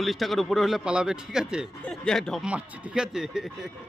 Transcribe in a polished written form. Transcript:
40 টাকার উপরে হলে পালাবে, ঠিক আছে? যে ঢপ মারছে, ঠিক আছে।